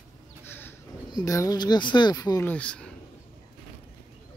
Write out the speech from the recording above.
ঢেঁড়স গাছে ফুল হয়েছে।